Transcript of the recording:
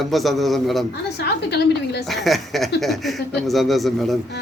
ரொம்ப சந்தோஷம் மேடம். ஆனால் சாப்பிட்டு கிளம்பிடுவீங்களா சார்? ரொம்ப சந்தோஷம் மேடம்.